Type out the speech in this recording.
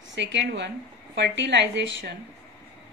Second one, fertilization.